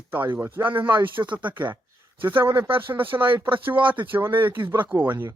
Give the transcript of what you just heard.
Підтаювач. Я не знаю, що це таке. Чи це вони перше починають працювати, чи вони якісь браковані.